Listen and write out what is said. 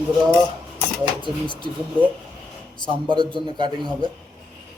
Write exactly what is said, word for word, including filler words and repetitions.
বন্ধুরা, হচ্ছে মিষ্টি কুমড়ো, সাম্বারের জন্য কাটিং হবে।